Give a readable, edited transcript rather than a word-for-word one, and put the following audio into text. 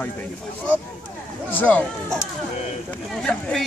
Hop. Zo. Ja.